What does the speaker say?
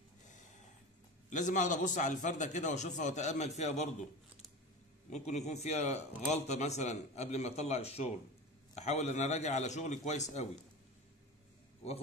لازم اقعد أبص على الفرده كده واشوفها واتامل فيها برضو، ممكن يكون فيها غلطه مثلا قبل ما اطلع الشغل. أحاول ان أراجع على شغلي كويس قوي.